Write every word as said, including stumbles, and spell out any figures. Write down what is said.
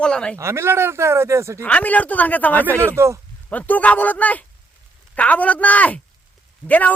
बोला नाही. आम्ही लढायला तयार आहे त्यासाठी. आम्ही लढतो धनगर समाजासाठी. आम्ही लढतो. पण तू का बोलत नाही? का बोलत नाही? दे ना.